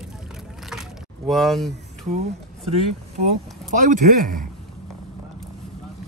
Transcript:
1, 2, 3, 4, 5 돼.